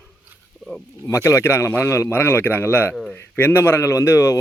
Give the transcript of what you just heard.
மக்கள் வைக்கிறாங்களா, மரங்கள் வைக்கிறாங்கல்ல, இப்போ எந்த மரங்கள் வந்து?